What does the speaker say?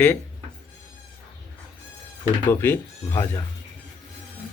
ফুলকপি ভাজা।